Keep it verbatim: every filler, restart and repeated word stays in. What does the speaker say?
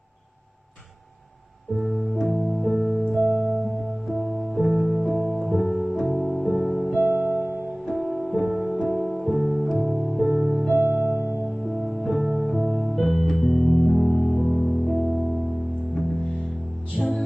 Trong.